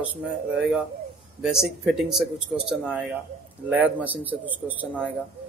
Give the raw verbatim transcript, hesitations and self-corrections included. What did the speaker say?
उसमें रहेगा basic fitting से कुछ क्वेश्चन आएगा, लैद मशीन से कुछ क्वेश्चन आएगा।